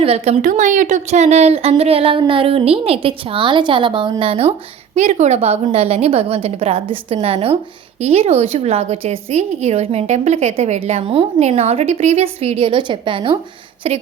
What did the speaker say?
Welcome to my YouTube channel. అందరూ ఎలా ఉన్నారు? నేనైతే చాలా చాలా బాగున్నాను. మీరు కూడా బాగుండాలని భగవంతుని ప్రార్థిస్తున్నాను. ఈరోజు వ్లాగ్ వచ్చేసి, ఈరోజు మేము టెంపుల్కి అయితే వెళ్ళాము. నేను ఆల్రెడీ ప్రీవియస్ వీడియోలో చెప్పాను, శ్రీ